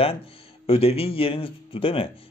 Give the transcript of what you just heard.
Ödevin yerini tuttu, değil mi?